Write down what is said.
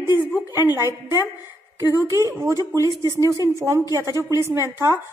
This book and like them, क्योंकि वो जो पुलिस जिसने उसे इन्फॉर्म किया था, जो पुलिसमैन था,